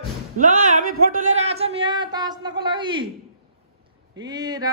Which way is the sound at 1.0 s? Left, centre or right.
Right.